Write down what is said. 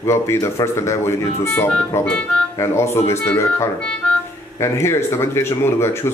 will be the first level you need to solve the problem, and also with the red color. And here is the ventilation mode we are choosing.